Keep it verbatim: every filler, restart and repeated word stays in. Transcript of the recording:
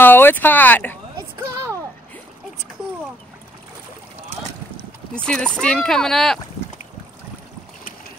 Oh, it's hot. It's cool. It's cool. You see the steam coming up?